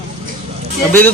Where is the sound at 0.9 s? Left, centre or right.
Centre.